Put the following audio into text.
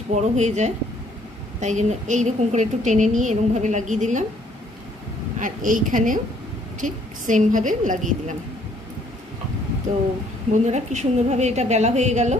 বড় হয়ে যায়, তাই জন্য এইরকম করে একটু টেনে নিয়ে এরকমভাবে লাগিয়ে দিলাম। আর এইখানেও ঠিক সেমভাবে লাগিয়ে দিলাম। তো বন্ধুরা, কি সুন্দরভাবে এটা বেলা হয়ে গেল।